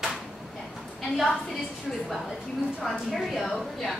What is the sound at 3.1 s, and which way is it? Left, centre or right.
Speech, centre.